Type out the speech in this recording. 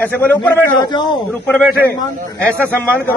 ऐसे बोले ऊपर बैठो, फिर ऊपर बैठे, ऐसा सम्मान करो।